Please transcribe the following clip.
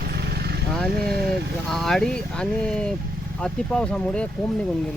आणि आडी आणि अतिपावसामुळे कोंब निघून गेले.